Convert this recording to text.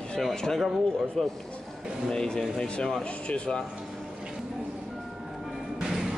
Thank you so much. Can I grab a water as well, please? Amazing. Thank you so much. Cheers for that.